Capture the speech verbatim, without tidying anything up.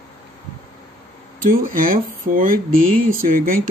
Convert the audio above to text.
two F, four D. So you're going to